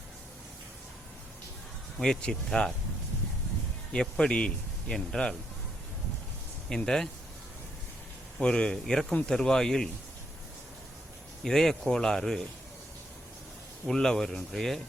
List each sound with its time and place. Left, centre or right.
2.0 s speech: centre
3.9 s speech: centre
6.7 s speech: centre
8.4 s speech: centre
11.4 s speech: centre
13.8 s speech: centre